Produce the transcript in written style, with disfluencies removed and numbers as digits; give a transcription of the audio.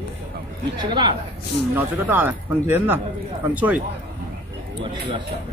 你吃个大的。嗯，我吃个大的，很甜的，很脆。我吃个小的。